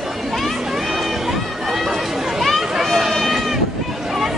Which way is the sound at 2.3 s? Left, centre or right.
Centre.